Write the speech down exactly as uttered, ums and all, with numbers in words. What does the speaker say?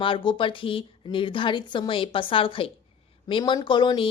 માર્ગો પરથી નિર્ધારિત સમયે પસાર થઈ મેમન કોલોની.